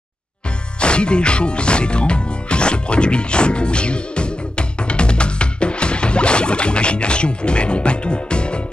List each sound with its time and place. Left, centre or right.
0.7 s music: left